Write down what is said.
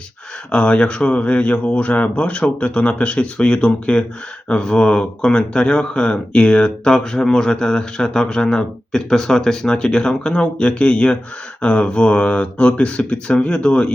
А якщо ви його вже бачили, то напишіть свої думки в коментарях. І також можете ще підписатись на телеграм-канал, який є в описі під цим відео.